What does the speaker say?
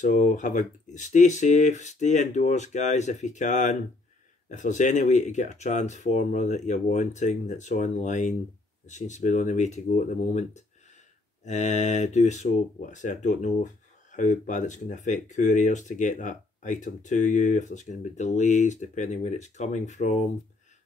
So stay safe, stay indoors, guys, if you can. If there's any way to get a Transformer that you're wanting that's online, it seems to be the only way to go at the moment. Do so. Like I said, I don't know how bad it's going to affect couriers to get that item to you, if there's going to be delays depending where it's coming from.